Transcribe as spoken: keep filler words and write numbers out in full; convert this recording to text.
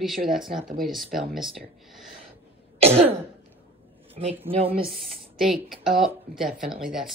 Pretty sure that's not the way to spell Mister Make no mistake. Oh, definitely that's